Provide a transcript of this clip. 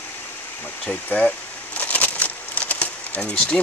I'm going to take that, and you steam